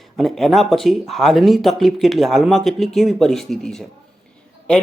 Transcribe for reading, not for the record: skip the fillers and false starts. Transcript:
અને એના પછી હાલની તકલીફ કેટલી, હાલમાં કેટલી, કેવી પરિસ્થિતિ છે.